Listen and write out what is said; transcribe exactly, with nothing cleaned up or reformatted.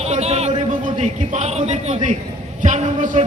জন্য রেবু মোদি কি পার্কদীপ মোদি, চার নম্বর।